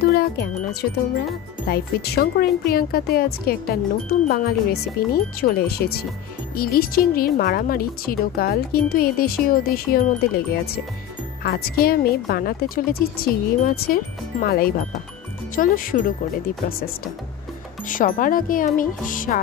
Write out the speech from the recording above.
বন্ধুরা, কেমন আছো তোমরা? Life with Shankar and প্রিয়াঙ্কাতে আজকে একটা নতুন বাঙালি রেসিপি নিয়ে চলে এসেছি। ইলিশ চিংড়ির মারামারি চিরকাল কিন্তু এদেশীয় ওদেশীয়র মধ্যে লেগে আছে। আজকে আমি বানাতে চলেছি চিংড়ি মাছের মালাই ভাপা। চলো শুরু করে দিই প্রসেসটা। সবার আগে আমি